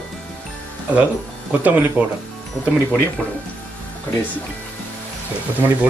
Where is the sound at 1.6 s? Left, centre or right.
Right.